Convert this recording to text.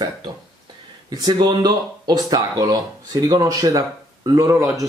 Perfetto. Il secondo ostacolo si riconosce dall'orologio.